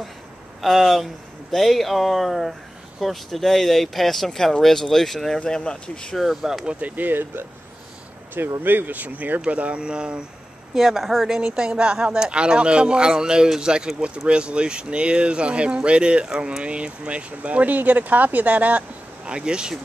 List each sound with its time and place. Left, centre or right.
0.6 s speech: centre
5.5 s speech: centre
6.1 s speech: centre
6.8 s speech: right
8.6 s speech: right; by 10.2 s centre
10.7 s speech: centre
11.2 s speech: centre